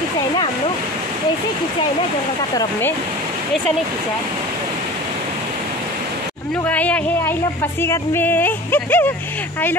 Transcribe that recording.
खींचा है ना हम लोग, ऐसे खींचा है ना जंगल का तरफ में, ऐसा नहीं खींचा है। हम लोग आया है I love Pasighat में। I.